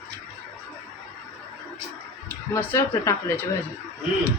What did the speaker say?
मस्त लागतं टाकल्याची भाजी.